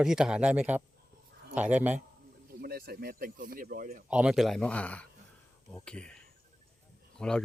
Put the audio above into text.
ที่ทหารได้ไหมครับ ถ่ายได้ไหม ผมไม่ได้ใส่แมสแต่งตัวไม่เรียบร้อยเลยครับ อ๋อไม่เป็นไรเนาะโอเค ของเรา